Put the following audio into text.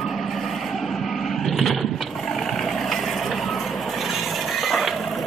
(no speech)